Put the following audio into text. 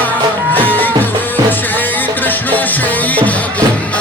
এই গো সেই কৃষ্ণ সেই।